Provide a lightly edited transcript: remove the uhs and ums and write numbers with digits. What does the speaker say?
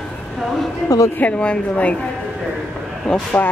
Little kid ones and like little flags.